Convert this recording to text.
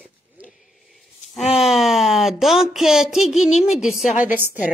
Donc, tigini mi d-usiɣ ad as-t-rreɣ.